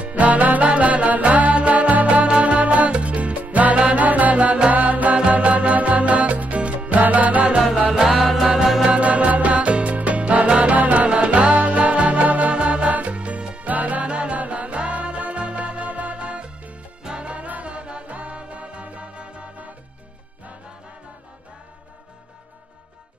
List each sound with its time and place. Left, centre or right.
0.0 s music: right
8.1 s music: centre
8.8 s music: right
13.7 s music: right
14.0 s music: right